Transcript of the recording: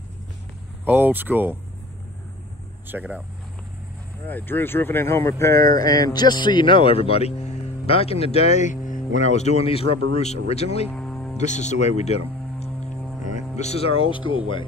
Old school. Check it out. All right, Drew's Roofing and Home Repair. And just so you know, everybody, back in the day when I was doing these rubber roofs originally, this is the way we did them. All right, this is our old school way.